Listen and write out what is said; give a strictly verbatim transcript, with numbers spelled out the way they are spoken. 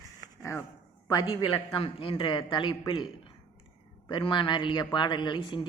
பதிவிளக்கம் என்ற தலைப்பில் பெருமான் அருளிய பாடல்களை சிந்தி.